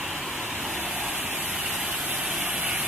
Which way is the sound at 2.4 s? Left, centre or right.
Right.